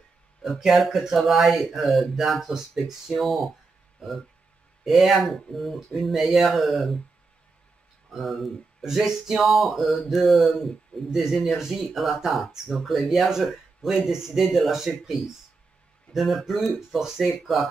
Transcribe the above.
Quelques travaux d'introspection et une meilleure gestion des énergies latentes. Donc les Vierges pourraient décider de lâcher prise, de ne plus forcer quoi.